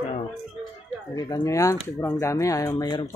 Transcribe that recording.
So, nakita nyo yan, sobrang dami. Ayaw, mayroon pa.